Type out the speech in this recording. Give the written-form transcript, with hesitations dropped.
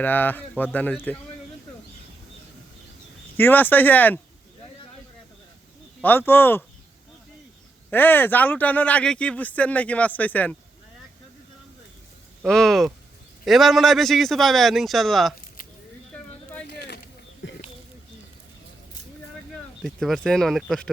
এরা পদ্মা নদীতে কি মাছ পাইছেন? অল্প। এ জাল উঠানোর আগে কি বুঝছেন নাকি মাছ পাইছেন? ও এবার মনে হয় বেশি কিছু পাবেন ইনশাল্লাহ। দেখতে পাচ্ছেন অনেক কষ্ট।